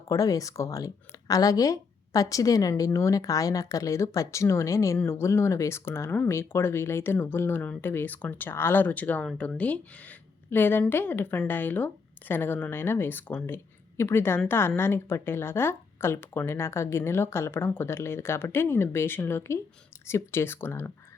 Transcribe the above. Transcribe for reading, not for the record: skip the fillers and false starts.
కూడా వేసుకోవాలి. అలాగే పచ్చిదేనండి, నూనె కాయనక్కర్లేదు, పచ్చి నూనె. నేను నువ్వుల నూనె వేసుకున్నాను. మీకు కూడా వీలైతే నువ్వుల నూనె ఉంటే వేసుకోండి, చాలా రుచిగా ఉంటుంది. లేదంటే రిఫైండ్ ఆయిల్, శనగ నూనె అయినా వేసుకోండి. ఇప్పుడు ఇదంతా అన్నానికి పట్టేలాగా కలుపుకోండి. నాకు ఆ గిన్నెలో కలపడం కుదరలేదు కాబట్టి నేను బేషన్లోకి షిఫ్ట్ చేసుకున్నాను.